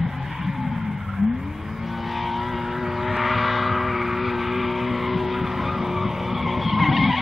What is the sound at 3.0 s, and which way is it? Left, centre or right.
Vehicle, centre.